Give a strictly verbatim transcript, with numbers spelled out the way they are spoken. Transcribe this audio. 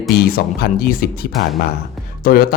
ปี สองพันยี่สิบ ที่ผ่านมา โตโยต้า